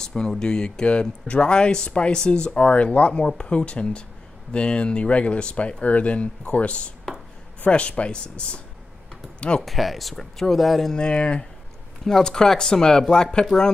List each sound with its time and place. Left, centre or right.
0.0 s speech: centre
9.6 s speech: centre
10.9 s speech: centre